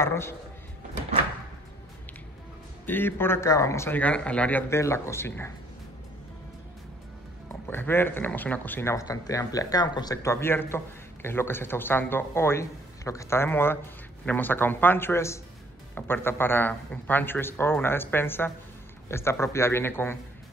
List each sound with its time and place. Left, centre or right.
0.0 s speech: centre
2.9 s speech: centre
7.4 s speech: centre